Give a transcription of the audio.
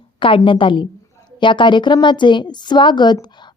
काढण्यात आली. या कार्यक्रमाचे स्वागत.